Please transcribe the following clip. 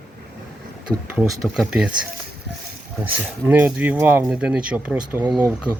Тут просто капець. Ось. Не одвівав, ніде нічого, просто головку.